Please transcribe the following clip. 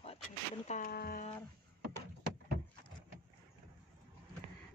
Sebentar.